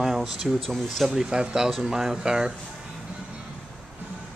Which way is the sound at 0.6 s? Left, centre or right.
Centre.